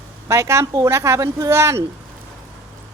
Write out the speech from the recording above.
ใบก้ามปูนะคะเพื่อนๆ